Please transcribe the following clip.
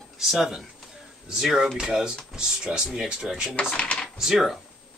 7. 0 because stress in the x direction is 0.